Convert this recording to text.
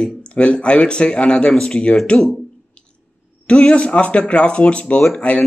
Well, I would say another mystery here too. 2 years after Crawford's Bouvet Island